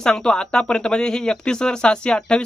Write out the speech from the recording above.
सांगतो, आतापर्यंत म्हणजे हे 31,728.